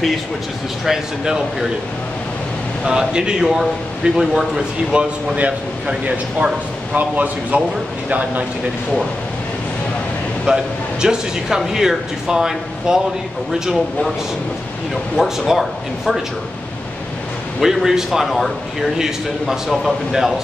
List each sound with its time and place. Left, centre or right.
0.8 s speech: centre
2.9 s speech: centre
4.9 s speech: right
10.4 s speech: centre
15.1 s a man's voice: centre
17.6 s a man's voice: centre